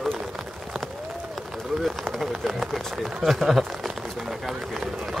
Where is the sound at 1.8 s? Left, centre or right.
Centre.